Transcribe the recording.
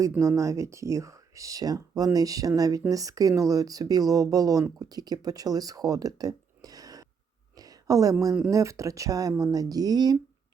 Видно навіть їх ще. Вони ще навіть не скинули цю білу оболонку, тільки почали сходити. Але ми не втрачаємо надії.